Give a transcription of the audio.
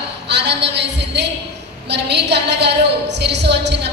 ఆనందం వేసింది. మరి మీ కన్నగారు శిరసు వచ్చిన.